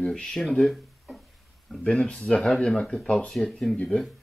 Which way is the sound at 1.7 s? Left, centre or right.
Centre.